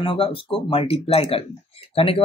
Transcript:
होगा उसको मल्टीप्लाई कर देना। करने के बाद।